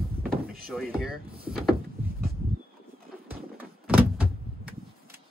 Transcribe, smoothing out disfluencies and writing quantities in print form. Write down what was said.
Let me show you here.